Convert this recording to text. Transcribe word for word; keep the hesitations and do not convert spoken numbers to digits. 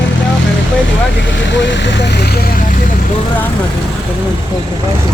दवाखान्यात पहिली वाटी किती गोळी दुकान आहे, किराणा तिथं खोबरं आणणार.